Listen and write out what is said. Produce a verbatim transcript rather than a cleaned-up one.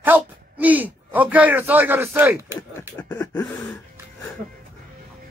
Help me. Okay, that's all I gotta say.